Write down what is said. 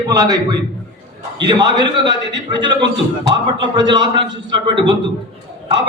లాగా అయిపోయింది. ఇది మా వెలుగు కాదు, ఇది ప్రజల గొంతు, బాపట్ల ప్రజలు ఆకాంక్షిస్తున్నటువంటి గొంతు. కాబట్టి.